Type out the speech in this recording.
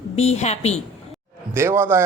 Be happy. దేవాదాయ.